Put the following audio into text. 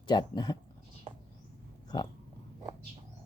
จัดนะฮะ ครับ